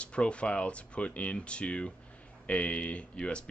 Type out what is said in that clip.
Profile to put into a USB.